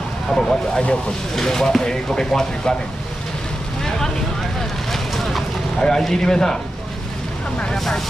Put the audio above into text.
啊无我就爱歇困，这个我下阁欲赶时间的。哎，阿姨你欲啥？